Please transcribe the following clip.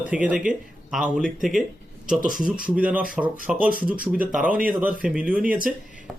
থেকে থেকে আওয়ামী লীগ থেকে যত সুযোগ সুবিধা নেওয়ার সকল সুযোগ সুবিধা তারাও নিয়েছে, তাদের ফ্যামিলিও নিয়েছে।